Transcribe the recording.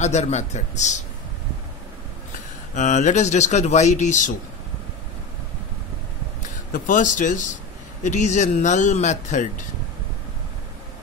Other methods. Let us discuss why it is so. The first is, it is a null method.